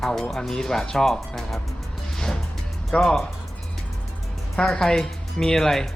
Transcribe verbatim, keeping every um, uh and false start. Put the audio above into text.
เอาอันนี้ดีกว่าชอบนะครับ ก็ ถ้าใครมีอะไร